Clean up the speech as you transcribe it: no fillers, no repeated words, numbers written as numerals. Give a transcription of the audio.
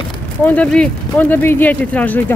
Onda bi i dijete tražili da.